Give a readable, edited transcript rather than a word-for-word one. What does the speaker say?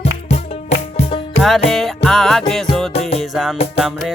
আরে আগে যদি জানতাম রে।